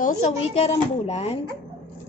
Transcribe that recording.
Sa Wika Rambulan.